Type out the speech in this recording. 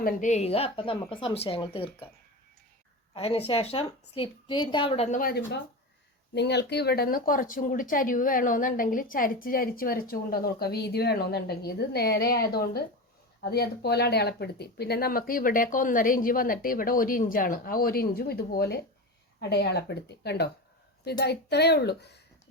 Comment ചെയ്യുക. അപ്പം നമുക്ക് സംശയങ്ങൾ തീർക്കാം. അതിനുശേഷം സ്ലിപ്പിന്റെ അവിടെ നിന്ന് വരുമ്പോൾ നിങ്ങൾക്ക് ഇവിടെ നിന്ന് കുറച്ചും കൂടി ചരിവ് വേണമെന്നുണ്ടെങ്കിൽ ചരിച്ച് ചരിച്ച് വരച്ചു കൊണ്ടുവന്ന് നോക്കാം. വീതി വേണമെന്നുണ്ടെങ്കിൽ ഇത് നേരെ ആയതുകൊണ്ട് അത് അതുപോലെ അടയാളപ്പെടുത്തി. പിന്നെ നമുക്ക് ഇവിടെയൊക്കെ 1.5 ഇഞ്ച് വന്നിട്ട് ഇവിടെ 1 ഇഞ്ചാണ്. ആ 1 ഇഞ്ചും ഇതുപോലെ അടയാളപ്പെടുത്തി കണ്ടോ. അപ്പം ഇതാ ഇത്രയേ ഉള്ളൂ.